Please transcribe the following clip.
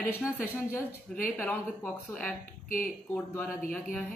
Additional session जज rape along with POCSO act के court द्वारा दिया गया है।